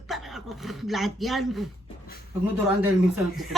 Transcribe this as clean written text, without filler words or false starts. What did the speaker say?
Parang ako lahat yan. Huwag mo duraan dahil minsan.